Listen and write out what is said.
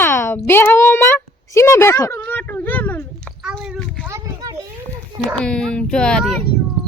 બે હવામાં સીમા બેઠો. મોટું જો મમ્મી. જો આ રહ્યો.